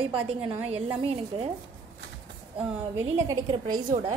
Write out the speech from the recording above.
பார்த்தீங்கன்னா எல்லாமே எனக்கு வெளியில் கிடைக்கிற ப்ரைஸோட.